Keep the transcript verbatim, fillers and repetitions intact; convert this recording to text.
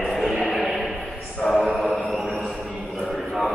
Stále platí povinností.